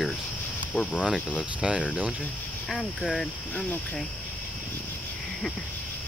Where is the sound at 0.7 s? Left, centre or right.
Left.